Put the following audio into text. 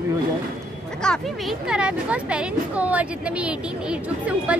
हो जाए। तो काफ़ी वेट करा है because parents को और जितने भी 18 एज ग्रुप से ऊपर।